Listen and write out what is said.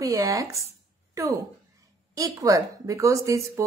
Px2 equal, because these